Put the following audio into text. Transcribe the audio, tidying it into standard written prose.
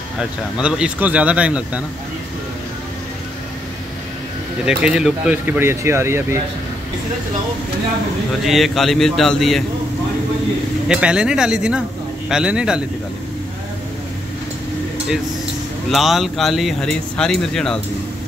अच्छा, मतलब इसको ज़्यादा टाइम लगता है ना। ये देखिए जी, लुक तो इसकी बड़ी अच्छी आ रही है अभी। तो जी ये काली मिर्च डाल दी है, ये पहले नहीं डाली थी ना, पहले नहीं डाली थी काली। इस लाल, काली, हरी सारी मिर्चें डाल दी हैं।